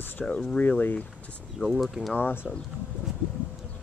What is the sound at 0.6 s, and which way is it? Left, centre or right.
Mantra, left.